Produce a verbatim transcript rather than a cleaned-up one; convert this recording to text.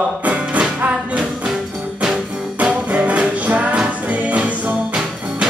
À nous, on aime le jazz maison.